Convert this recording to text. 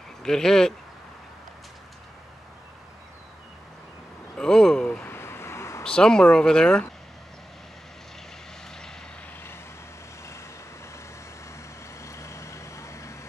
Good hit. Oh, somewhere over there.